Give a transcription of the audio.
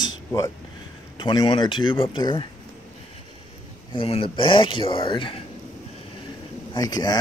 What, 21 or tube up there? And in the backyard, I can